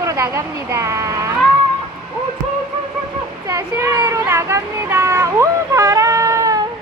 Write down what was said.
나갑니다. 자, 실내로 나갑니다. 오, 바람.